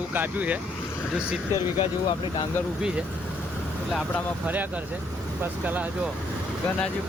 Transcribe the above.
કાપ્યું છે. હજુ 70 વીઘા જેવું આપણી ડાંગર ઊભી છે, એટલે આપણામાં ફર્યા કરશે. ફર્સ્ટ કલાસ જો ગનાજી.